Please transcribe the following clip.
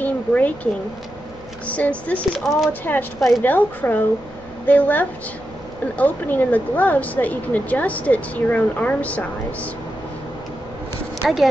Breaking. Since this is all attached by Velcro, they left an opening in the glove so that you can adjust it to your own arm size. Again,